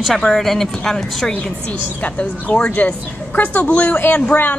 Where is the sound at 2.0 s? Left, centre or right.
Left.